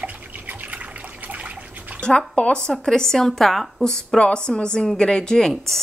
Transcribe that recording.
Já posso acrescentar os próximos ingredientes.